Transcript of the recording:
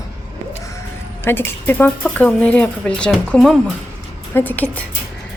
Hadi git bir bak bakalım nereye yapabileceğim. Kuma mı? Hadi git.